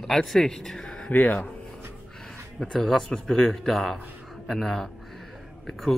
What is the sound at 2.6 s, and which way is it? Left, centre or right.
Speech, centre.